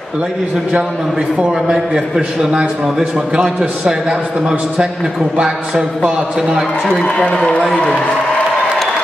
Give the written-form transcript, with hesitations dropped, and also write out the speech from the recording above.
Ladies and gentlemen, before I make the official announcement on this one, can I just say that was the most technical bout so far tonight. Two incredible ladies.